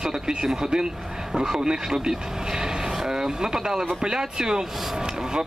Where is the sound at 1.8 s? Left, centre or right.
Centre.